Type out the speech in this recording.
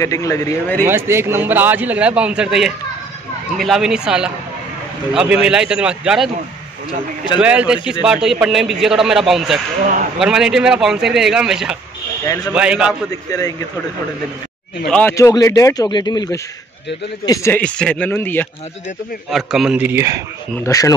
Cutting लग रही है मेरी, मस्त एक नंबर। आज ही लग रहा है बाउंसर तो ये मिला भी नहीं साला, अभी मिला इतना दिमाग जा रहा है तू। 12th इस बार तो ये पढ़ने में बिजी है थोड़ा, मेरा बाउंसर परमानेंट मेरा बाउंसर ही रहेगा हमेशा। भाई आपको दिखते रहेंगे थोड़े थोड़े दिन में। चॉकलेट दे, चॉकलेट ही मिल गई। इससे ननून दिया। हाँ तो दे तो फिर। और का मंदिर ये दर्शन।